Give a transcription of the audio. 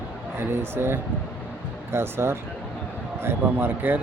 এটা হচ্ছে কাছাড় আইপা মার্কেট।